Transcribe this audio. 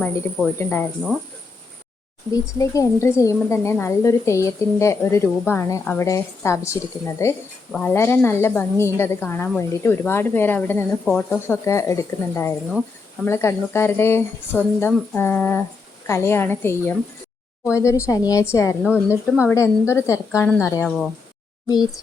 വേണ്ടിയിട്ട് പോയിട്ടുണ്ടായിരുന്നു. ബീച്ചിലേക്ക് എൻട്രി ചെയ്യുമ്പോൾ തന്നെ നല്ലൊരു തെയ്യത്തിന്റെ ഒരു രൂപമാണ് അവിടെ സ്ഥാപിച്ചിരിക്കുന്നത്. വളരെ നല്ല ഭംഗിയുണ്ട് അത് കാണാൻ വേണ്ടിയിട്ട്. ഒരുപാട് പേര് അവിടെ നിന്ന് ഫോട്ടോസൊക്കെ എടുക്കുന്നുണ്ടായിരുന്നു. നമ്മളെ കണ്ണൂർക്കാരുടെ സ്വന്തം കലയാണ് തെയ്യം. പോയതൊരു ശനിയാഴ്ചയായിരുന്നു. എന്നിട്ടും അവിടെ എന്തൊരു തിരക്കാണെന്നറിയാവോ. ബീച്ച്.